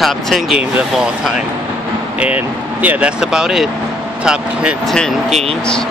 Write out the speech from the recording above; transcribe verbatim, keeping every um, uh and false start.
Top ten games of all time. And yeah, that's about it. Top ten games.